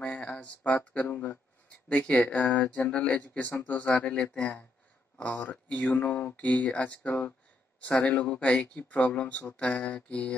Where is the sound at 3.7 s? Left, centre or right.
Left.